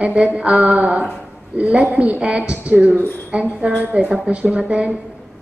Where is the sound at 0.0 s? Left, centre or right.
Right.